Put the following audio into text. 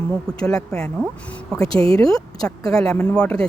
కూర్చోలేకపోయాను. ఒక చైరు, చక్కగా lemon water.